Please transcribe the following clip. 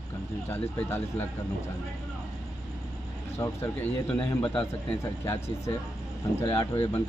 कम से कम 40-45 लाख का नुकसान है। शॉर्ट सर्किट ये तो नहीं हम बता सकते हैं सर क्या चीज़ से। हम 8:30 बजे बंद।